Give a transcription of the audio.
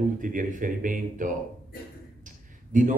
Adulti di riferimento di non